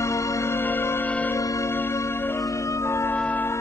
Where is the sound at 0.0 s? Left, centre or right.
Left.